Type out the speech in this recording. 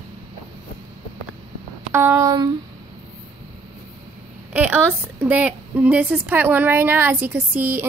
This is part one right now, as you can see.